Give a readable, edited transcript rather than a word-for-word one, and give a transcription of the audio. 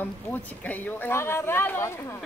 Puchica, y yo, Agarralo, hija.